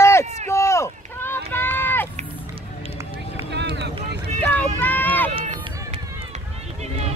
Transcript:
Let's go! Come on, Bess! Go, Bess!